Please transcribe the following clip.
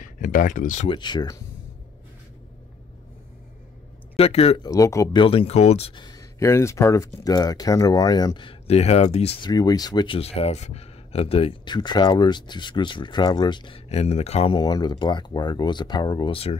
And back to the switch here. Check your local building codes. Here in this part of Canada where I am, they have these three-way switches, have the two travelers, two screws for travelers, and then the common one where the black wire goes, the power goes here.